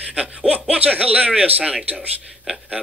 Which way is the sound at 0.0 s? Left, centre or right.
Right.